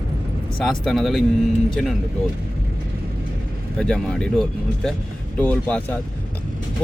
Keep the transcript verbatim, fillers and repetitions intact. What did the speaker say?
ಸಾಸ್ತಾನದಲ್ಲಿ ಇಂಚನೆ ಉಂಡು toll, Pejamadi toll. ಮತ್ತೆ toll pass ಆದ್.